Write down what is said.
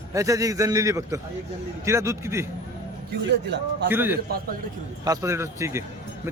याच्यात एक जनलेली फक्त. एक जण. तिला दूध किती? किलो तिला. किलो दे. 5-5 लिटर किलो. 5-5 लिटर, ठीक आहे.